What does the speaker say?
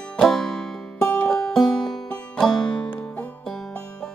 (no speech)